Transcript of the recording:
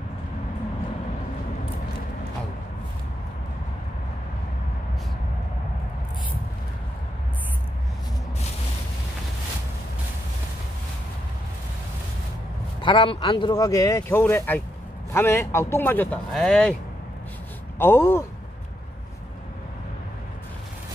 아유. 바람 안 들어가게 겨울에, 아이, 밤에, 아우, 똥 만졌다. 에이, 어우.